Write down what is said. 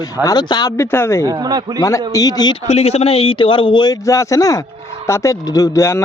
আরো চাপ দিতে হবে, মানে ইট খুলে গেছে, মানে ইট ওর ওয়েট যা আছে না তাতে।